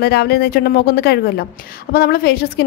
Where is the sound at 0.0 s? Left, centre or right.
Left.